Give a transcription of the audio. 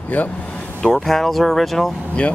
Yep. Door panels are original. Yep.